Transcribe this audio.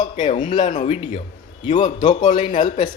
કે હુમલાનો વિડીયો. યુવક ધોકો લઈને અલ્પેશ.